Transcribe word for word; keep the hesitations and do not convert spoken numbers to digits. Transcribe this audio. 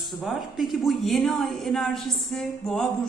Var. Peki bu yeni ay enerjisi Boğa burcu.